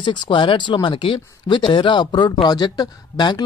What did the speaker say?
Square yards లో మనకి with RERA approved project bank.